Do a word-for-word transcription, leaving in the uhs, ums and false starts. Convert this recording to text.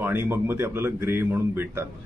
आणि मग मग ते आपल्याला ग्रे म्हणून भेटतात.